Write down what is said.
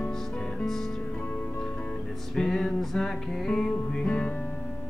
stands still, and it spins like a wheel.